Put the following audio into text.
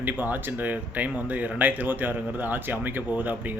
கண்டிப்பாக ஆட்சி இந்த டைம் வந்து 2026ங்கிறது ஆட்சி அமைக்க போகுது அப்படிங்கிற.